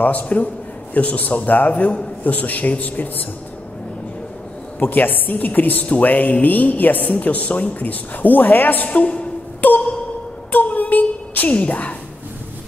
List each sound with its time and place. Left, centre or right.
0.0 s a man's voice: left
4.7 s a woman's voice: left
8.8 s a man's voice: left
9.6 s a sound: left
11.5 s a man's voice: left